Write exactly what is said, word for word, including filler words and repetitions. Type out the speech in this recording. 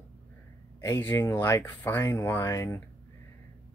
Aging like fine wine.